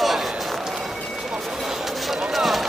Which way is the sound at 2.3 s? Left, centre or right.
Centre.